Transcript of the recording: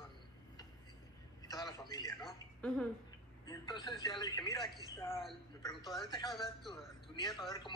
Y toda la familia, ¿no? Y entonces ya le dije: "Mira, aquí está". Me preguntó: "A ver, déjame ver tu nieto, a ver cómo".